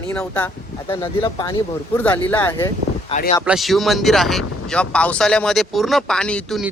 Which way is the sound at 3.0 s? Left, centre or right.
Left.